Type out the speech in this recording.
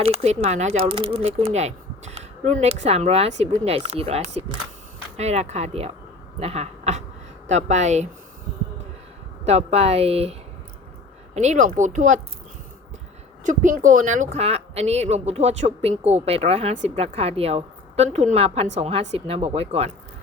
Request มานะจะเอารุ่นเล็กรุ่นใหญ่ รุ่นเล็ก350รุ่นใหญ่450นะ ให้ราคาเดียวนะคะอ่ะต่อไป ต่อไป อันนี้หลวงปู่ทวด ชุบพิงโกนะลูกค้า อันนี้หลวงปู่ทวดชุบพิงโก850ราคาเดียว ต้นทุนมา1,250นะบอกไว้ก่อน